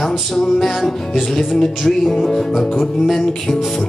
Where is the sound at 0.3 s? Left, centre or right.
Centre.